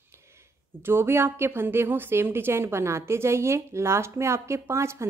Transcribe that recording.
जो भी आपके फंदे हों सेम डिजाइन बनाते जाइए। लास्ट में आपके 5 फंदे।